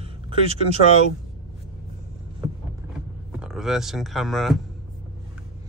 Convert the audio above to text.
Cruise control, reversing camera.